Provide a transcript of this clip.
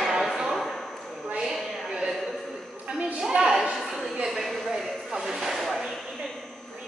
Arousal, right? Good. I mean, she does. She's really good, but you're right, it's probably the boy.